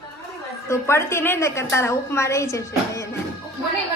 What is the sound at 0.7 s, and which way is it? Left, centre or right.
A woman's voice, centre.